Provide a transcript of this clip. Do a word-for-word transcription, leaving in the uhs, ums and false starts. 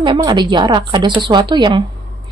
Memang ada jarak, ada sesuatu yang.